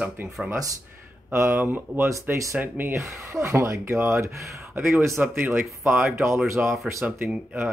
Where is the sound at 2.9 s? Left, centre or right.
Right.